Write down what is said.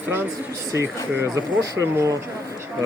Транс. Всіх запрошуємо.